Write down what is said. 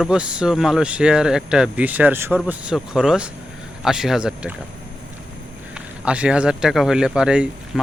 সর্বোচ্চ মালয়েশিয়ার একটা ভিসার সর্বোচ্চ খরচ 80,000 টাকা। 80,000 টাকা হইলে পারেই।